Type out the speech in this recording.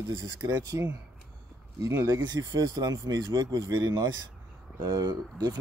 This is scratching. Hidden Legacy first run from his work was very nice. Definitely.